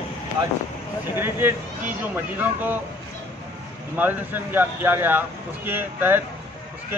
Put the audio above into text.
आज सेक्रेटरीट की जो मस्जिदों को डिमोलिशन किया गया, उसके तहत उसके।